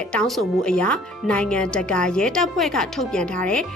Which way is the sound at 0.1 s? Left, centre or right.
Centre.